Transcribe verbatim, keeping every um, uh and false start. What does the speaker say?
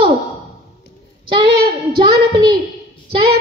चाहे जान अपनी चाहे।